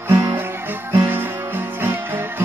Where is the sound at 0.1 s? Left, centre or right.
Right.